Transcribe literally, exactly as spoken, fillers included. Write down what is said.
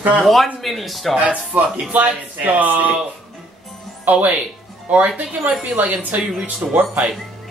One mini star. That's fucking Let's fantastic. go. Oh wait. Or I think it might be like until you reach the warp pipe.